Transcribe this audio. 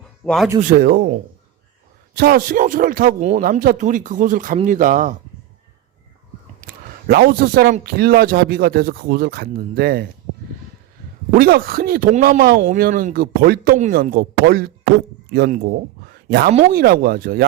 와주세요. 자, 승용차를 타고 남자 둘이 그곳을 갑니다. 라오스 사람 길라잡이가 돼서 그곳을 갔는데, 우리가 흔히 동남아 오면은 그 벌독연고, 야몽이라고 하죠.